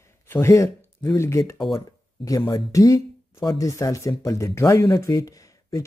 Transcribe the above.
So here we will get our gamma D for this soil sample, the dry unit weight, which